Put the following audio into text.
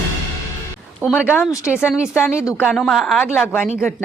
Umargam station વિસ્તારની દુકાનોમાં આગ લાગવાની ઘટના.